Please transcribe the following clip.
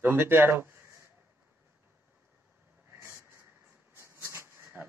Tumbiti aru.